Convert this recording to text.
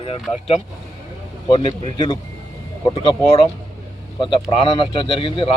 నష్టం, కొన్ని బ్రిడ్జిలు కొట్టుకపోవడం, కొంత ప్రాణ నష్టం జరిగింది.